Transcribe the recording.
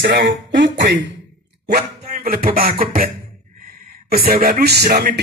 Serɛ wo, wokɔ yi, woatan envelope baako pɛ. Ɔsɛ Awurade wohyira me.